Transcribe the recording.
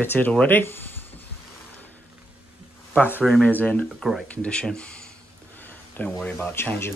Fitted already. Bathroom is in great condition. Don't worry about changing.